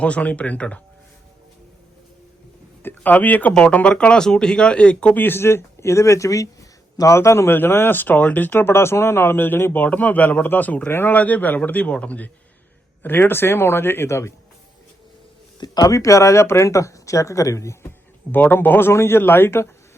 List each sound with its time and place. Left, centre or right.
0.0 s a man's voice: centre
2.8 s speech: left
5.1 s a man's voice: left
13.0 s speech: left
15.5 s speech: left
18.3 s speech: left